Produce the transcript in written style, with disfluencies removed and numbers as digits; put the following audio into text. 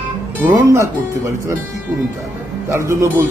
গ্রহণ না করতে পারি, তাহলে আমি কি করুন? তার জন্য বলছি।